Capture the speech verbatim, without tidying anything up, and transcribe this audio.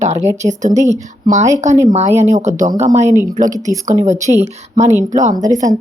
Target చేస్తుంది. మాయ కాని మాయ అని ఒక దొంగ మాయని ఇంట్లోకి తీసుకొని వచ్చి మన ఇంట్లో అందరి.